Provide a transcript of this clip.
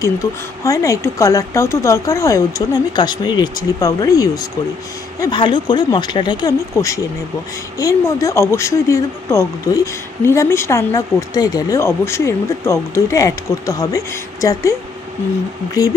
কিন্তু হয় না, একটু কালারটাও তো দরকার হয়, ওর জন্য আমি কাশ্মীরি রেড চিলি পাউডারই ইউজ করি। ভালো করে মশলাটাকে আমি কষিয়ে নেব। এর মধ্যে অবশ্যই দিয়ে দেবো টক দই। নিরামিষ রান্না করতে গেলে অবশ্যই এর মধ্যে টক দইটা অ্যাড করতে হবে, যাতে গ্রেভি।